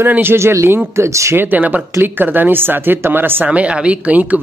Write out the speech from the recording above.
નીચે જે લિંક છે તેના પર ક્લિક કરતાની સાથે તમારા સામે આવી કંઈક.